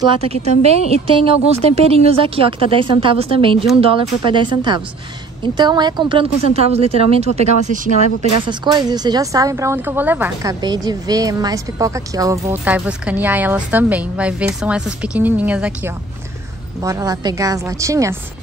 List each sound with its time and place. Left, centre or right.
0.0 s speech: centre